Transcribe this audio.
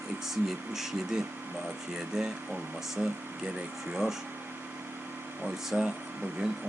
Eksi 77 bakiyede olması gerekiyor. Oysa bugün.